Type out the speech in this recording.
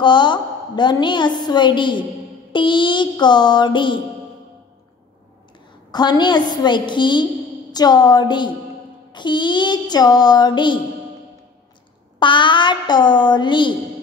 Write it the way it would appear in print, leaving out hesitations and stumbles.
ક ડને હસ્વઈ ડી, ટીકડી. ખને હસ્વઈ ખી, ચડી, ખીચડી. પાટલી.